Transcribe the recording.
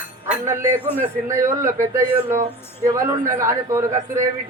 అన్నం లేకున్న చిన్నయోళ్ళు పెద్దయోళ్ళు ఎవరున్నా కానీ తోలుకత్తురే.